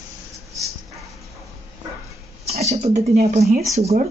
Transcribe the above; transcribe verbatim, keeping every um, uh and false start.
अशा पद्धतीने आपण हे सुगड.